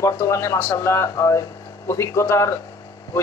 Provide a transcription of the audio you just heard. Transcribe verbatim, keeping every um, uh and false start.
বর্তমানে মাশাআল্লাহ অভিজ্ঞতার।